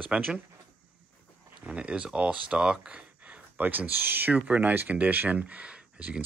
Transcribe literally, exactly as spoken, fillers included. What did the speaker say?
Suspension, and it is all stock. Bike's in super nice condition. As you can